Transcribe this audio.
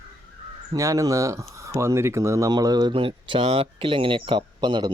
ഞാനിന്ന് വന്നിരിക്കുന്നത് നമ്മൾ ഇന്ന് ചാക്കിലെങ്ങനെ കപ്പ നടുന്നത്.